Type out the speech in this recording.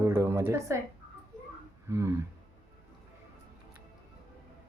व्हिडिओमध्ये. कसं आहे? हम्म.